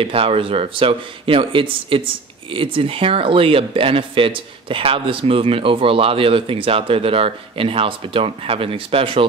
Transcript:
Power Reserve. So, you know, it's inherently a benefit to have this movement over a lot of the other things out there that are in-house but don't have anything special.